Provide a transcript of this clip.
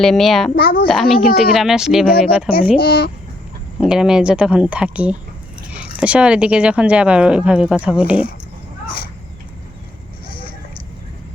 মেয়া। তো আমি কিন্তু গ্রামে আসলে এভাবে কথা বলি, গ্রামে যতক্ষণ থাকি। তো শহরের দিকে যখন যাই আবার ওইভাবে কথা বলি।